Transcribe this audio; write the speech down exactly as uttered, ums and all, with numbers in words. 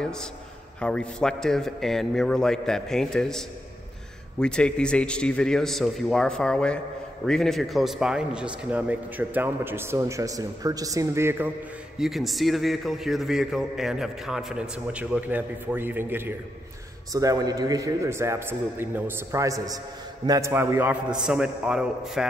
Is, how reflective and mirror-like that paint is. We take these H D videos, so if you are far away, or even if you're close by and you just cannot make the trip down, but you're still interested in purchasing the vehicle, you can see the vehicle, hear the vehicle, and have confidence in what you're looking at before you even get here. So that when you do get here, there's absolutely no surprises. And that's why we offer the Summit Auto Fast.